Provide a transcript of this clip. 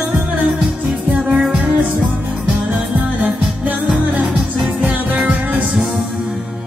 Na, together as one. Na na na na na na, together as one.